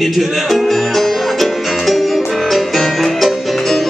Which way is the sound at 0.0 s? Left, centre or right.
Centre.